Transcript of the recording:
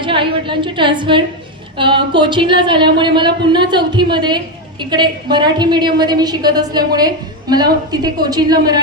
माझ्या आईवडिलांची ट्रान्सफर कोचिंगला झाल्यामुळे मला पुन्हा चौथीमध्ये इकडे मराठी मीडियममध्ये मी शिकत असल्यामुळे मला तिथे कोचिंगला मराठी.